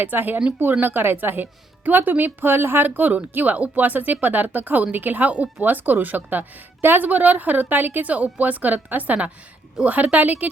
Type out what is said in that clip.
आहे आणि पूर्ण करायचा आहे किंवा तुम्ही फलहार करून किंवा उपवासाचे पदार्थ खाऊन देखील हा उपवास करू शकता. त्याचबरोबर हरतालिकेचा उपवास करत असताना हरतालिकेच्या